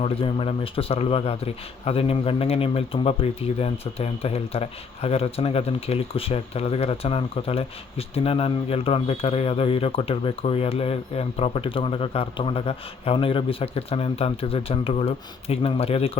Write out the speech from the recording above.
ನೋಡಿದ್ವಿ ಮೇಡಮ್, ಎಷ್ಟು ಸರಳವಾಗಾದ್ರಿ, ಆದರೆ ನಿಮ್ಮ ಗಂಡಂಗೆ ನಿಮ್ಮ ಮೇಲೆ ತುಂಬ ಪ್ರೀತಿ ಇದೆ ಅನಿಸುತ್ತೆ ಅಂತ ಹೇಳ್ತಾರೆ. ಆಗ ರಚನೆಗೆ ಅದನ್ನು ಕೇಳಿ ಖುಷಿ ಆಗ್ತಾಳೆ. ಅದಕ್ಕೆ ರಚನಾ ಅನ್ಕೋತಾಳೆ, ಇಷ್ಟು ದಿನ ನಾನು ಎಲ್ಲರೂ ಅನ್ಬೇಕಾದ್ರೆ ಯಾವುದೋ ಹೀರೋ ಕೊಟ್ಟಿರಬೇಕು, ಎಲ್ಲೇ ಏನು ಪ್ರಾಪರ್ಟಿ ತೊಗೊಂಡಾಗ, ಕಾರ್ ತೊಗೊಂಡಾಗ ಯಾವನೋ ಹೀರೋ ಬಿಸಾಕಿರ್ತಾನೆ ಅಂತ ಅಂತಿದ್ದೆ ಜನರುಗಳು, ಈಗ ನಂಗೆ ಮರ್ಯಾದೆ.